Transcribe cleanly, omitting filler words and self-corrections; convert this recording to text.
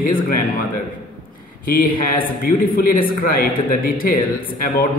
His grandmother. He has beautifully described the details about